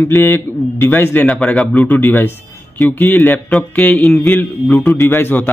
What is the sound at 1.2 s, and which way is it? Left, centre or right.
Speech, centre.